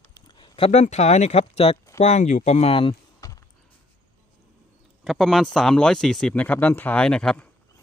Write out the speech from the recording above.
ครับด้านท้ายนะครับจะกว้างอยู่ประมาณ ครับประมาณ 340 นะครับด้านท้ายนะครับ